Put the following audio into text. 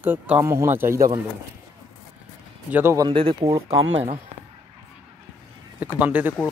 اک کم ہونا چاہیدا بندے نوں۔ جدوں بندے دے کول کم ہے نا، اک بندے دے کول۔